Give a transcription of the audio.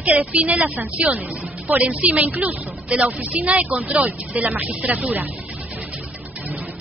Que define las sanciones, por encima incluso de la Oficina de Control de la Magistratura.